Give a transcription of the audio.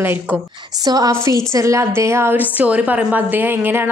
ആയിരിക്കും. സോ ആ ഫീച്ചറിൽ അദ്ദേഹം ആ ഒരു സ്റ്റോറി പറയുമ്പോൾ അദ്ദേഹം എങ്ങനെയാണ്